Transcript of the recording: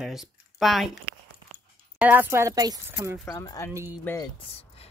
Bye. Yeah, that's where the bass is coming from and the mids.